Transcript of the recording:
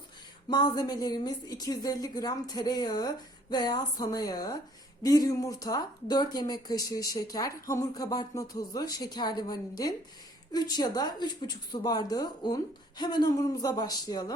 Malzemelerimiz 250 gram tereyağı veya sana yağı, 1 yumurta, 4 yemek kaşığı şeker, hamur kabartma tozu, şekerli vanilin, 3 ya da 3,5 su bardağı un. Hemen hamurumuza başlayalım.